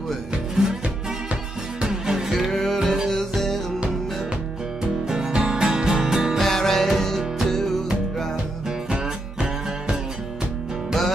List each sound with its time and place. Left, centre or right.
0.6 s music: centre
1.8 s music: centre
2.3 s music: centre
5.0 s music: centre
6.4 s music: centre